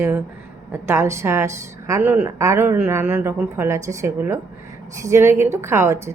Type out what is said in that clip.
তালশাঁস, আরও নানান রকম ফল আছে, সেগুলো সিজনে কিন্তু খাওয়া উচিত।